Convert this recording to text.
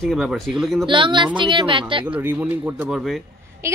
ব্যাপার সেগুলো কিন্তু লং লাস্টিং এর ব্যাপার, এগুলো রিবন্ডিং করতে পারবে।